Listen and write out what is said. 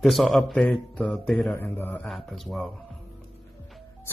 This will update the data in the app as well.